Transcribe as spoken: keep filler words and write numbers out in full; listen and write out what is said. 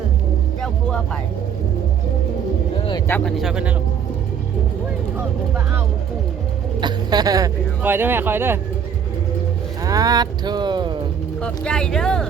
เจ้าพัวไป เออจับอันนี้ช่วยเพิ่นนะลูก อุ้ยเอากูก็เอากู คอยเด้อแม่คอยเด้ออาเธอ ขอบใจเด้อ